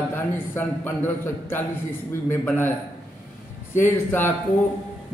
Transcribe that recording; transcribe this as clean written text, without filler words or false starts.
राजधानी सन 1541 ईस्वी में बनाया। शेर शाह को।